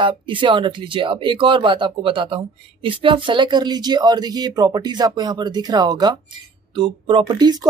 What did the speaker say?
आप इसे ऑन रख लीजिए। अब एक और बात आपको बताता हूँ, इस पर आप सेलेक्ट कर लीजिए और देखिए ये प्रॉपर्टीज़ आपको यहाँ पर दिख रहा होगा। तो प्रॉपर्टीज़ को